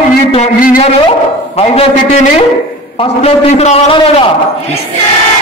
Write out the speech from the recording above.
ఈ ఇయర్ వైజాగ్ సిటీని first place తీసుకురావాలా లేదా?